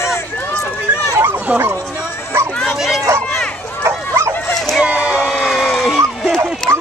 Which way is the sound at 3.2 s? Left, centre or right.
Left.